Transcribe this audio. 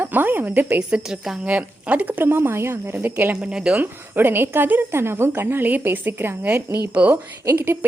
மாயா வந்து பேசிட்டு இருக்காங்க. அதுக்கப்புறமா மாயா அங்கிருந்து கிளம்புனதும் உடனே கதிர் தனாவும் கண்ணாலேயே பேசிக்கிறாங்க. நீ இப்போ என்கிட்ட.